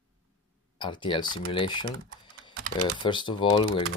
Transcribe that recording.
RTL simulation. First of all, we're